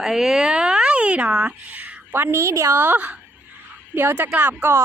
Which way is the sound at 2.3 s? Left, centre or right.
Right.